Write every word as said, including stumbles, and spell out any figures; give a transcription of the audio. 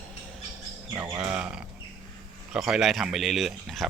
เราก็ ค่อยๆไล่ทำไปเรื่อยๆนะครับ